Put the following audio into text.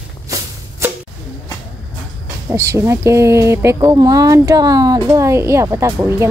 Ta chỉ nó chơi bé cô muốn cho luôn ý ở ta cũng.